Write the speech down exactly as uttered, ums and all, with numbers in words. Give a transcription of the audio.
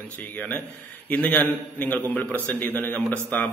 ചെയ്യുകയാണ്. ഇന്ന് ഞാൻ നിങ്ങൾക്ക് മുമ്പിൽ പ്രസന്റ് ചെയ്യുന്നത് നമ്മുടെ സ്ഥാപനം.